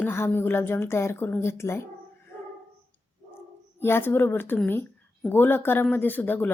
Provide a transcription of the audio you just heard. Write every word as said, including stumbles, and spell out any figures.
हा मी गुलाबजाम तयार करून घेतला आहे. याचबरोबर तुम्ही गोल आकारामध्ये सुद्धा गुलाब.